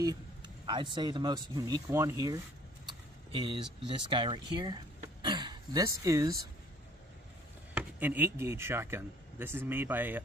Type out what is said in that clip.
I'd say the most unique one here is this guy right here. This is an 8-gauge shotgun. This is made by